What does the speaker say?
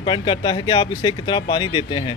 Depend करता है कि आप इसे कितना पानी देते हैं।